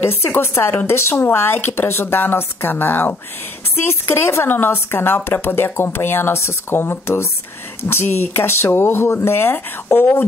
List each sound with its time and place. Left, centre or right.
0.0 s speech: left